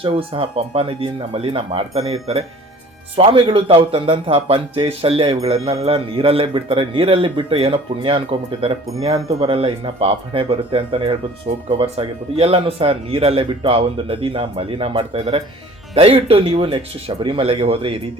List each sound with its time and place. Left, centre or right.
0.0 s speech: right